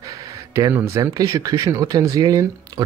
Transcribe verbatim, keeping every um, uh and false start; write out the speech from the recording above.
Der nun sämtliche Küchenutensilien.